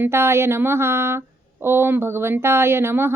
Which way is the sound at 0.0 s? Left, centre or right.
Right.